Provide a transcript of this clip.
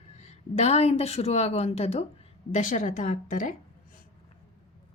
The ಇಂದ ಶುರುವಾಗುವಂಥದ್ದು ದಶರಥ ಆಗ್ತಾರೆ.